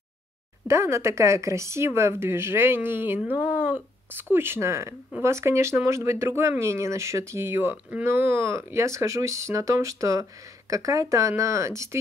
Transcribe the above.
Да, она такая красивая в движении, но скучная. У вас, конечно, может быть другое мнение насчет ее, но я схожусь на том, что какая-то она действительно.